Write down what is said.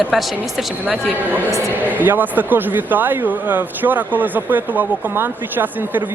Перше місце в чемпіонаті області. Я вас також вітаю. Вчора, коли запитував у команд під час інтерв'ю,